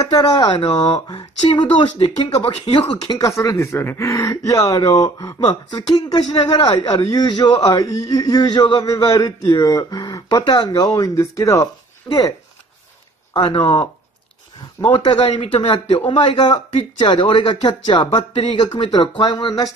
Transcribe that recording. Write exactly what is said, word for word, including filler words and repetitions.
たら、あの、チーム同士で喧嘩ばっか、よく喧嘩するんですよね。いや、あの、まあ、その喧嘩しながら、あの、友情、あ、友情が芽生えるっていうパターンが多いんですけど、で、あの、まあ、お互いに認め合って、お前がピッチャーで俺がキャッチャー、バッテリーが組めたら怖いものなし。